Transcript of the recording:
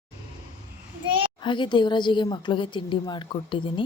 ಹಾಗೆ ದೇವರಾಜಿಗೆ ಮಕ್ಕಳಿಗೆ ತಿಂಡಿ ಮಾಡಿಕೊಟ್ಟಿದ್ದೀನಿ.